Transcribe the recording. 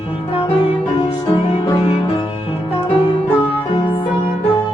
Квітами пишними, вітами пани.